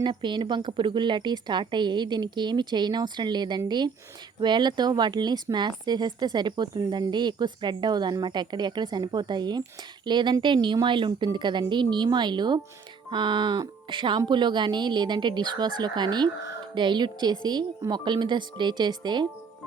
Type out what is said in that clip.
పేనుబంక పురుగులు లాంటివి స్టార్ట్ అయ్యాయి. దీనికి ఏమి చేయనవసరం లేదండి. వేళ్ళతో వాటిని స్మాష్ చేసేస్తే సరిపోతుందండి. ఎక్కువ స్ప్రెడ్ అవ్వదు అనమాట, ఎక్కడెక్కడ చనిపోతాయి. లేదంటే నీమ్ ఆయిల్ ఉంటుంది కదండి, నీమ్ ఆయిల్ షాంపూలో కానీ లేదంటే డిష్ వాష్లో కానీ డైల్యూట్ చేసి మొక్కల మీద స్ప్రే చేస్తే.